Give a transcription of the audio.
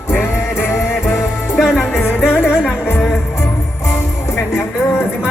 เด้อเด้อเด้อเด้อนางเด้อเด้อเด้อนางเด้อ แม่นอย่างเด้อสิมา